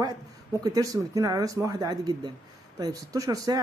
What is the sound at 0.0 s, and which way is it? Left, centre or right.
Speech, centre.